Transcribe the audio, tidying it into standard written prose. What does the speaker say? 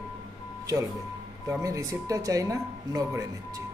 চলবে। তো আমি রিসিপ্টটা চাই না, নো করে নিচ্ছি।